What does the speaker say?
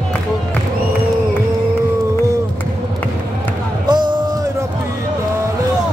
Oh, oh, oh. Ay, Rapid, dale.